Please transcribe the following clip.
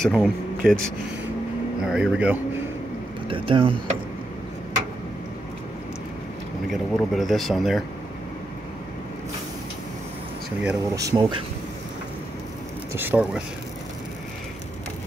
At home, kids. All right, here we go. Put that down. I'm gonna get a little bit of this on there. It's gonna get a little smoke to start with.